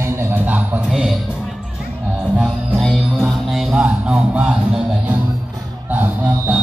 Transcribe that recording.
ແລະກໍຕ່າງປະເທດ ທັງໃນເມືອງ ໃນບ້ານ ນອກບ້ານ ແລ້ວກໍຍັງຕ່າງເມືອງຕ່າງ